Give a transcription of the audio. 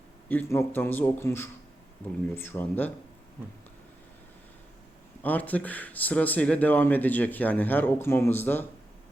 İlk noktamızı okumuş bulunuyoruz şu anda. Artık sırasıyla devam edecek, yani her okumamızda.